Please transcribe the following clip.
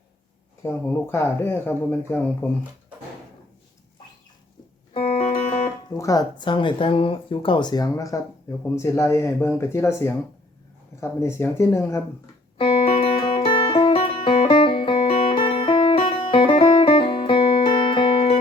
เครื่องของลูกค้าเด้อครับบ่แม่นเครื่องของผม ลูกค้าสั่งให้แต่งอยู่เก้าเสียงนะครับ เดี๋ยวผมสิไล่ให้เบิ่งไปทีละเสียงนะครับอันนี้เสียงที่หนึ่งครับ